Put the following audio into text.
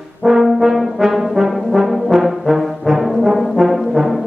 (no speech)